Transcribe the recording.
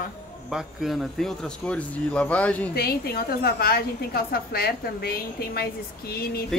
Bacana. Tem outras cores de lavagem? Tem outras lavagens, tem calça flare também, tem mais skinny. Tem.